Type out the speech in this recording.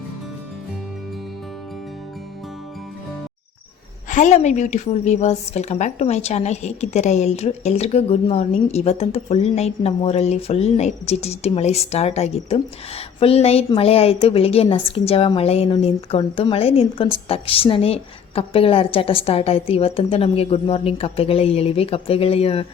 Hello my beautiful viewers, welcome back to my channel. ಹೇಗಿದ್ದೀರಾ ಎಲ್ಲರೂ? ಎಲ್ರಿಗೂ ಗುಡ್ morning. ಇವತ್ತಂತೂ full night ನಮ್ಮೂರಲ್ಲಿ full night ಜಿಟಿ ಜಿಟಿ ಮಳೆ ಸ್ಟಾರ್ಟ್ ಆಗಿತ್ತು. ಫುಲ್ ನೈಟ್ ಮಳೆ ಆಯಿತು. ಬೆಳಿಗ್ಗೆ ನಸ್ಕಿನ ಜಾವ ಮಳೆ ಏನು ನಿಂತ್ಕೊಂತು. ಮಳೆ ನಿಂತ್ಕೊಂಡ ತಕ್ಷಣವೇ ಕಪ್ಪೆಗಳ ಅರಚಾಟ ಸ್ಟಾರ್ಟ್ ಆಯಿತು. ಇವತ್ತಂತೂ ನಮಗೆ ಗುಡ್ ಮಾರ್ನಿಂಗ್ ಕಪ್ಪೆಗಳೇ ಹೇಳಿವೆ. ಕಪ್ಪೆಗಳ.